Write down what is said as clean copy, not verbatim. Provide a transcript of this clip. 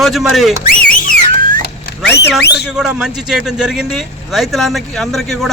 రోజు మరి రైతులందరికీ కూడా మంచి చేయడం జరిగింది. రైతులందరికీ కూడా.